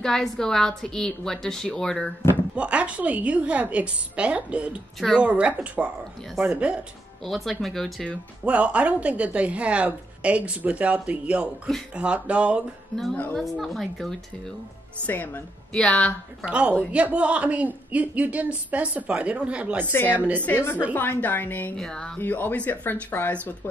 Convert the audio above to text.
Guys go out to eat, what does she order? Well, actually, you have expanded your repertoire quite a bit. Well, what's like my go-to? Well, I don't think that they have eggs without the yolk. Hot dog? No, that's not my go-to. Salmon. Yeah, probably. Oh, yeah. Well, I mean, you didn't specify. They don't have, like, salmon at Disney. Salmon for fine dining. Yeah. You always get French fries with